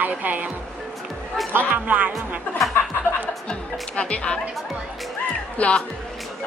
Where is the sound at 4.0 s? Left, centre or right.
Centre.